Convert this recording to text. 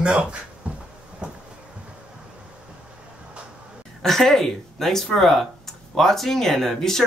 Milk. Hey, thanks for watching, and be sure